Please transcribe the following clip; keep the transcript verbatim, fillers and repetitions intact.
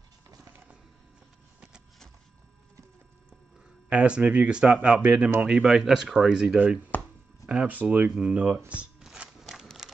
Ask him if you could stop outbidding him on eBay. That's crazy, dude. Absolute nuts.